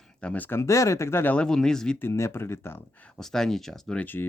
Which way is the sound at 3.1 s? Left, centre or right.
Centre.